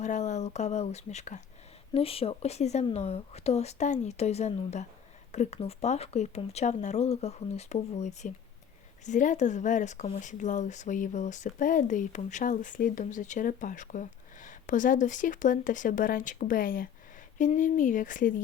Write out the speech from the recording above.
Грала лукава усмішка. Ну що, усі за мною, хто останній, той зануда, крикнув Пашко і помчав на роликах униз по вулиці. Звірята з вереском осідлали свої велосипеди і помчали слідом за черепашкою. Позаду всіх плентався баранчик Беня. Він не вмів як слід.